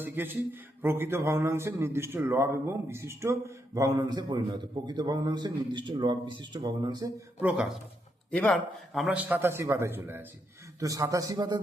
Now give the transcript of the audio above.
শিখেছি প্রকৃত ভগ্নাংশের নির্দিষ্ট লব এবং বিশিষ্ট ভগ্নাংশে পরিণত, প্রকৃত ভগ্নাংশের নির্দিষ্ট লব বিশিষ্ট ভগ্নাংশে প্রকাশ। এবার আমরা 87 পাতায় চলে আসি। তো 87 পাতা।